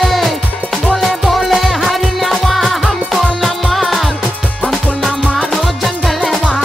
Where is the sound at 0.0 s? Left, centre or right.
Centre.